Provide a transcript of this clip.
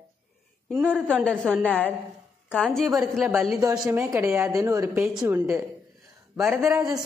இன்னொரு தொண்டர் சொன்னார், காஞ்சிபுரத்தில் பல்லி தோஷமே கிடையாதுன்னு ஒரு பேச்சு உண்டு. வரதராஜ